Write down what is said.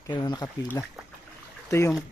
Kaya nakapila. Ito yung